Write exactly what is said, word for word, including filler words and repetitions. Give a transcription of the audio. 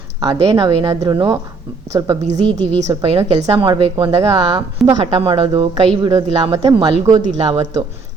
ಅದೇ ನಾವೇನಾದ್ರೂ ಸ್ವಲ್ಪ ಬ್ಯುಸಿ ಇದ್ದೀವಿ, ಸ್ವಲ್ಪ ಏನೋ ಕೆಲಸ ಮಾಡಬೇಕು ಅಂದಾಗ ತುಂಬ ಹಠ ಮಾಡೋದು, ಕೈ ಬಿಡೋದಿಲ್ಲ ಮತ್ತು ಮಲ್ಗೋದಿಲ್ಲ ಅವತ್ತು.